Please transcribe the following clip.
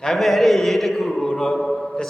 ဒါပေမဲ့ အဲ့ဒီအရေးတစ်ခုကိုတော့ တ